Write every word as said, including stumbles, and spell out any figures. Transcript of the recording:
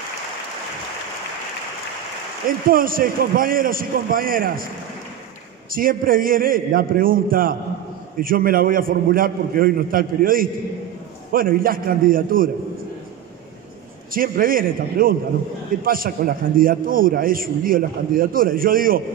Entonces, compañeros y compañeras, siempre viene la pregunta, que yo me la voy a formular porque hoy no está el periodista. Bueno, ¿y las candidaturas? Siempre viene esta pregunta, ¿no? ¿Qué pasa con las candidaturas? Es un lío las candidaturas. Y yo digo,